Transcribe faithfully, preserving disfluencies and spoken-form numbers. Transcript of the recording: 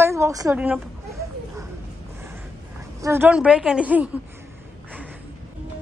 Guys, walk slowly, no. Just don't break anything.